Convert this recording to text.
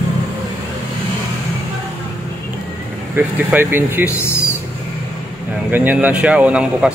55 inches. Yan, ganyan lang siya. Unang bukas.